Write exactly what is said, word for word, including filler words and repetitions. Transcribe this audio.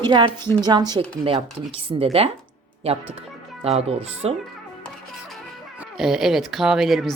Birer fincan şeklinde yaptım ikisinde de. Yaptık daha doğrusu. Ee, evet, kahvelerimiz.